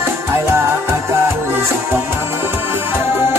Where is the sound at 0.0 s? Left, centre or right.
Right.